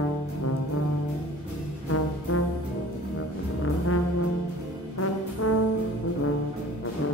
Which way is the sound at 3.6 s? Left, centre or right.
Left.